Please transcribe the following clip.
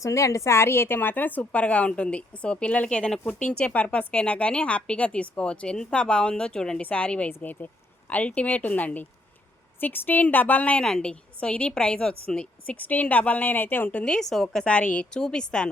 And sari అయితే మాత్రం సూపర్గా ఉంటుంది. సో పిల్లలకి ఏదైనా కుట్టించే పర్పస్కైనా కానీ హ్యాపీగా తీసుకోవచ్చు. ఎంత బాగుందో చూడండి. శారీ వైజ్గా అయితే అల్టిమేట్ ఉందండి. 1699 అండి. సో ఇది ప్రైస్ వస్తుంది. 1699 అయితే ఉంటుంది. సో ఒక్కసారి చూపిస్తాను.